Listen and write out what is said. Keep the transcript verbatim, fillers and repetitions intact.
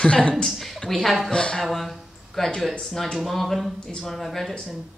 And we have got our graduates, Nigel Marven is one of our graduates, and